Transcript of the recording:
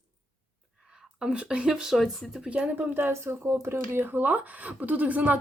Я в шоці. Типу, я не пам'ятаю, з якого періоду я їх вела, бо тут їх занадто.